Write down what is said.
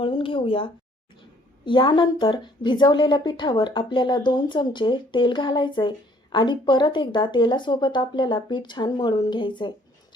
मळून घेऊया. यानंतर भिजवलेल्या पिठावर आपल्याला 2 चमचे तेल घालायचंय आणि परत एकदा तेलासोबत आपल्याला पीठ छान मळून घ्यायचंय.